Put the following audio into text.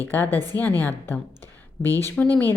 ఏకాదశి అని అర్థం. భీష్ముని మీద.